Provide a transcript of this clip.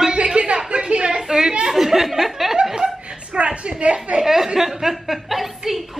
Picking up the kids. Oops. Scratching their faces. A sequin.